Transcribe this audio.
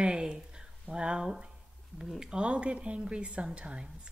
Well, we all get angry sometimes.